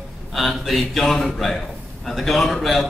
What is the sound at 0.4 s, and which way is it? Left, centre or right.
A man's voice, centre.